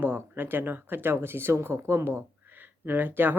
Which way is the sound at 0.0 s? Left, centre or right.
Right.